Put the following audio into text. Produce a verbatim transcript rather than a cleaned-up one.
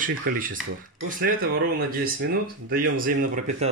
Больших количествах. После этого ровно десять минут даем взаимно пропитаться.